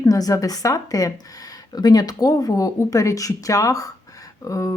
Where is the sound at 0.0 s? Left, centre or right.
Left.